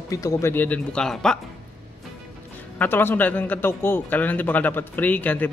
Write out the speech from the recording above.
Tokopedia dan Bukalapak, atau langsung datang ke toko. Kalian nanti bakal dapat free ganti